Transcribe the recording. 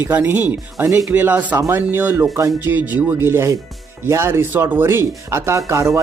ठिकाणीही अनेक वेळा सामान्य लोकांचे जीव गेले आहेत. या रिसॉर्टवरही आता कारवाई.